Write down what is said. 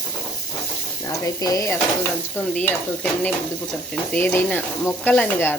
నాకైతే అసలు నంచుకుంది, అసలు తిన్నే బుద్ధి పుట్టదు ఫ్రెండ్స్. ఏదైనా మొక్కలని కాదు.